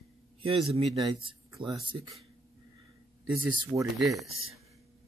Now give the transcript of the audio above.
Here is a Midnight Classic. This is what it is.